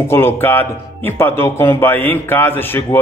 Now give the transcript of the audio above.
Colocado, empatou com o Bahia em casa, chegou